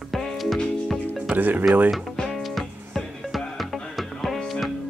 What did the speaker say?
But is it really?